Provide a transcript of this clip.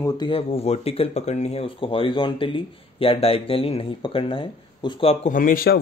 होती है वो वर्टिकल पकड़नी है, उसको हॉरिजॉन्टली या डायगनली नहीं पकड़ना है। उसको आपको हमेशा